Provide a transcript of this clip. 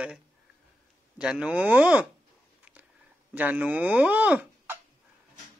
जानू, जानू।